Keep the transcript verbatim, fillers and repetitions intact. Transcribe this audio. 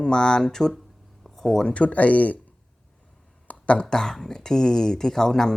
มานชุดโขนชุดไอ ต่างๆเนี่ยที่ที่เขานำ